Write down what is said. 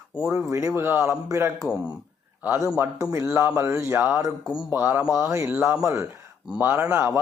ஒரு விடிவு காலம் பிறக்கும். அது மட்டும் இல்லாமல் யாருக்கும் பாரமாக இல்லாமல் மரண.